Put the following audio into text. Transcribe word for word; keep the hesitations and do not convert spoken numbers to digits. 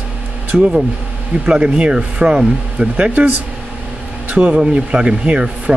Two of them you plug them here from the detectors. Two of them you plug them here from